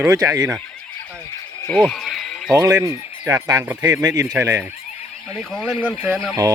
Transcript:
รู้จักอีกนะ ใช่ โอ้ของเล่นจากต่างประเทศ Made in Thailand อันนี้ของเล่นเงินแสนครับ อ๋อ